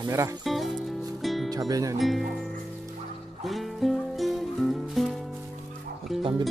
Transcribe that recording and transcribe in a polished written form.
Merah. Ini cabenya nih. Kita ambil.